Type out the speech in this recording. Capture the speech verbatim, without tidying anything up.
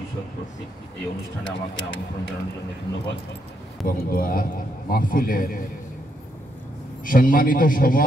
পরিষদ কর্তৃক এই অনুষ্ঠানে আমাকে আমন্ত্রণ জানানোর জন্য ধন্যবাদ। এবং দোয়া মাহফিলের সম্মানিত সভা।